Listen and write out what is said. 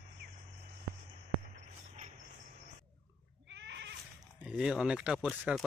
এই যে অনেকটা পরিষ্কার।